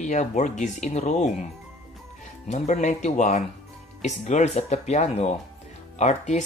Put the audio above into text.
Borghese in Rome. Number 91 is Girls at the Piano. Artist